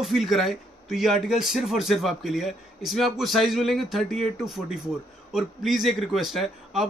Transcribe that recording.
Feel कराए, तो ये आर्टिकल सिर्फ और सिर्फ आपके लिए है। इसमें आपको साइज मिलेंगे 38 to 44। और प्लीज़ एक रिक्वेस्ट है, आप।